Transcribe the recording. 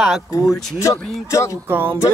Curtir com meu.